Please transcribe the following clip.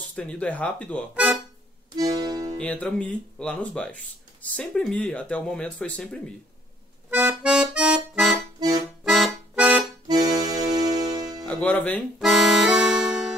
Sustenido é rápido, ó. Entra Mi lá nos baixos. Sempre Mi, até o momento foi sempre Mi. Agora vem.